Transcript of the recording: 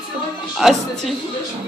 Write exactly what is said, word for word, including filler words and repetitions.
Асти.